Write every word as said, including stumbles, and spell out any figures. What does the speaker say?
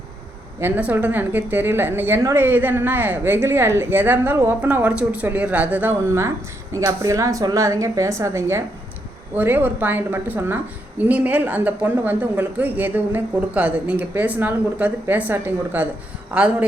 என்ன சொல்கிறதுன்னு எனக்கே தெரியல. என்னுடைய இது என்னென்னா, வெகுளியாக எதாக இருந்தாலும் ஓப்பனாக உடச்சி விட்டு சொல்லிடுறேன், அதுதான் உண்மை. நீங்கள் அப்படியெல்லாம் சொல்லாதீங்க, பேசாதீங்க. ஒரே ஒரு பாயிண்ட் மட்டும் சொன்னால், இனிமேல் அந்த பொண்ணு வந்து உங்களுக்கு எதுவுமே கொடுக்காது. நீங்கள் பேசினாலும் கொடுக்காது, பேசாட்டியும் கொடுக்காது. அதனுடைய.